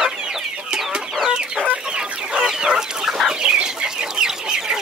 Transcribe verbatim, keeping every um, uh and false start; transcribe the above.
(no speech)